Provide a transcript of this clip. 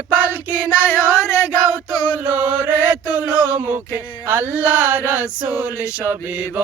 পালকি নায়রে গাও তুলো রে তুলো মুখে আল্লাহ রসুল সবই।